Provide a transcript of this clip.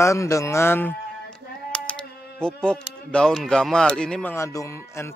Dengan pupuk daun gamal ini mengandung.